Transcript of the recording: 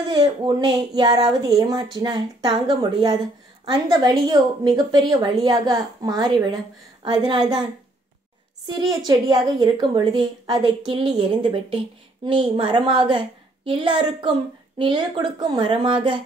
உன்னை யாராவது ஏமாற்றினால் தாங்க முடியாது. அந்த வழியோ மிகப்பெரிய வழியாக மாறிவிடும். அதனால்தான் சிறிய செடியாக இருக்கும் பொழுதே அதை கிள்ளி எறிந்து விட்டேன். நீ மரமாக, எல்லாருக்கும் நிழல் கொடுக்கும் மரமாக.